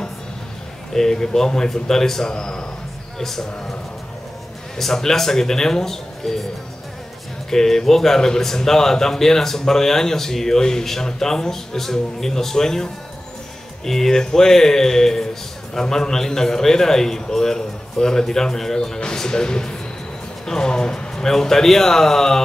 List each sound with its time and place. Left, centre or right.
0.9 s speech: centre
4.7 s speech: centre
7.4 s speech: centre